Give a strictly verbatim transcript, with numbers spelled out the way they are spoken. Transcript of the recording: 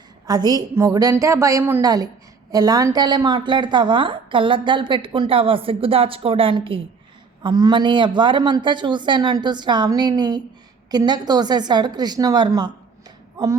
అది మొగుడంటే ఆ భయం ఉండాలి. ఎలా అంటే అలా మాట్లాడతావా? కళ్ళద్దాలు పెట్టుకుంటావా సిగ్గు దాచుకోవడానికి? అమ్మని ఎవ్వారమంతా చూశానంటూ శ్రావణిని కిందకు తోసేశాడు కృష్ణవర్మ. అమ్మ.